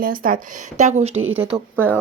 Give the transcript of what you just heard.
असतात त्या गोष्टी इथे तो.